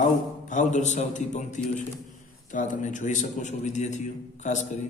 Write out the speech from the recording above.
ભાવ દર્શાવતી પંક્તિઓ છે. તો આ તમે જોઈ શકો છો વિદ્યાર્થીઓ, ખાસ કરીને.